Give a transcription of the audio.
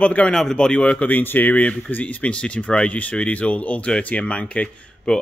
Bother going over the bodywork or the interior because it's been sitting for ages, so it is all dirty and manky. But